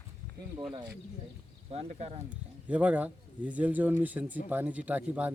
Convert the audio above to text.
तुम्ही बोला, बंद करा ना. हे बघा, ही जलजीवन मिशनची पाण्याची टाकी बांध.